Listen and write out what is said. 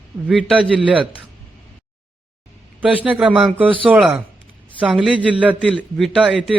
विटा जिल्ह्यात. प्रश्न क्रमांक 16. सांगली जिल्ह्यातील विटा येथे.